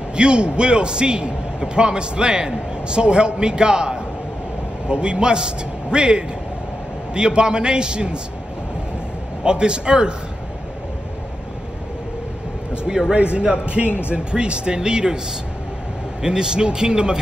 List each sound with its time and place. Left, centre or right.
0.1 s a man's voice: right
9.4 s a man's voice: right
13.1 s a man's voice: right
13.8 s speech: left
14.1 s a man's voice: right
16.2 s a man's voice: centre